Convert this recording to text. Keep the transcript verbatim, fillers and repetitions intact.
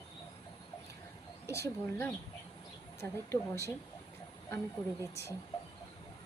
এসে বললাম, দাদা একটু বসেন, আমি করে দিচ্ছি।